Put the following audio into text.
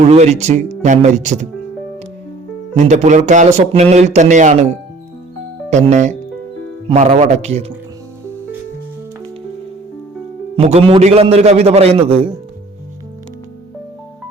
പുഴുവരിച്ച് ഞാൻ മരിച്ചത്. നിന്റെ പുലർക്കാല സ്വപ്നങ്ങളിൽ തന്നെയാണ് എന്നെ മറവടക്കിയത്. മുഖംമൂടികൾ എന്നൊരു കവിത പറയുന്നത്,